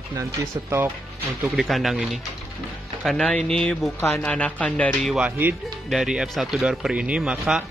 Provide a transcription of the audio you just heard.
Nanti stok untuk di kandang ini. Karena ini bukan anakan dari Wahid, dari F1 Dorper ini, maka